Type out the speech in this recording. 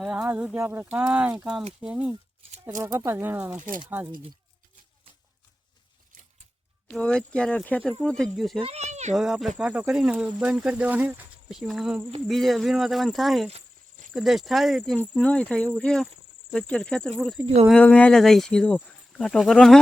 હવે હા સુધી આપણે કાંઈ કામ છે નહીં, એકલો કપાસ વીણવાનો છે હા સુધી. તો હવે અત્યારે ખેતર પૂરું થઈ ગયું છે, તો હવે આપણે કાંટો કરીને હવે બંધ કરી દેવાનો છે. પછી હું બીજે વીણવા જવાનું થાય, કદાચ થાય તે નહીં થાય એવું છે. તો અત્યારે ખેતર પૂરું થઈ ગયું, હવે અમે હાલ્યા જઈએ છીએ. તો કાંટો કરવાનો.